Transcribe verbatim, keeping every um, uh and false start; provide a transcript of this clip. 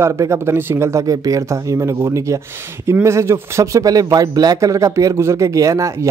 रुपये का, पता नहीं सिंगल था कि पेयर था, ये मैंने गौर नहीं किया। इनमें से जो सबसे पहले white black colour का पेयर गुजर के गया है ना।